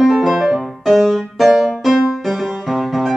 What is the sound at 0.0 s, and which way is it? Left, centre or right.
Music, centre.